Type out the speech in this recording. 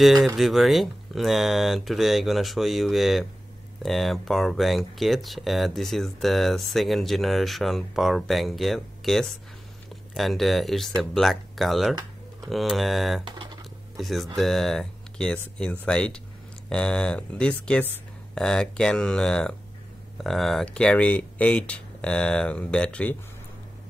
Hey everybody, today I'm gonna show you a power bank case. This is the second generation power bank case, and it's a black color. This is the case inside. This case can carry 8 battery.